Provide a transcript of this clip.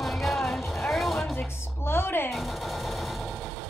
Oh my gosh, everyone's exploding.